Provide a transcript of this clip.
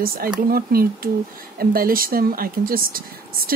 I do not need to embellish them. I can just stitch.